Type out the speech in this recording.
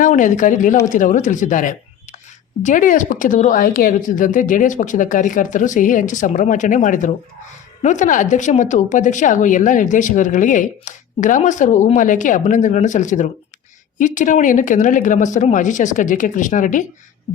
ಚುನಾವಣೆ ಅಧಿಕಾರಿ ಲೀಲಾವತಿರವರು ತಿಳಿಸಿದ್ದಾರೆ. ಜೆಡಿಎಸ್ ಪಕ್ಷದವರು ಆಯ್ಕೆಯಾಗುತ್ತಿದ್ದಂತೆ ಜೆಡಿಎಸ್ ಪಕ್ಷದ ಕಾರ್ಯಕರ್ತರು ಸಿಹಿ ಹಂಚಿ ಸಂಭ್ರಮಾಚರಣೆ ಮಾಡಿದರು. ನೂತನ ಅಧ್ಯಕ್ಷ ಮತ್ತು ಉಪಾಧ್ಯಕ್ಷ ಹಾಗೂ ಎಲ್ಲ ನಿರ್ದೇಶಕರುಗಳಿಗೆ ಗ್ರಾಮಸ್ಥರು ಹೂಮಾಲೆ ಹಾಕಿ ಅಭಿನಂದನೆಗಳನ್ನು ಸಲ್ಲಿಸಿದರು. ಈ ಚುನಾವಣೆಯನ್ನು ಕೆಂದನಹಳ್ಳಿ ಗ್ರಾಮಸ್ಥರು ಮಾಜಿ ಶಾಸಕ ಜೆಕೆ ಕೃಷ್ಣಾರೆಡ್ಡಿ.